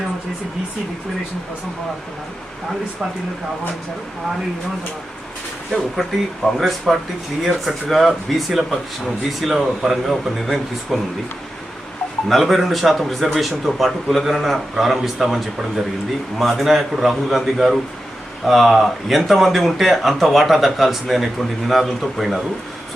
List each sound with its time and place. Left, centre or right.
6.0 s a man's voice: centre
12.3 s a man's voice: centre